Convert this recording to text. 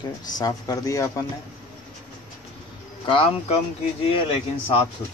साफ कर दिया अपन ने। काम कम कीजिए लेकिन साफ सुथरा।